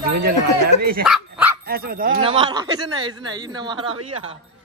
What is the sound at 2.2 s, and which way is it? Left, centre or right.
A woman's voice, centre.